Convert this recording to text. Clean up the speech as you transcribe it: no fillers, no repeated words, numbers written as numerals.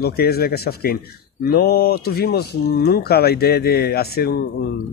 Lo que es Legacy of Kain. No tuvimos nunca la idea de hacer un